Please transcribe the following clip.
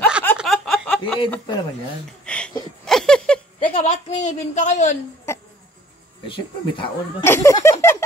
I-edit pa naman yan. Teka, ba't may ngipin ka kayon? Eh, syempre, may tao naman.